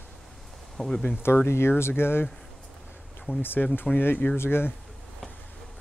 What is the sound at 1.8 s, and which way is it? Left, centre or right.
Speech, left.